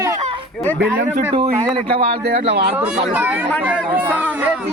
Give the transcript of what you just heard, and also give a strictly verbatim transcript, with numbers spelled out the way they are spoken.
బెల్లం చుట్టూ ఈగలు ఎట్లా వాడితే అట్లా వాడుతారు.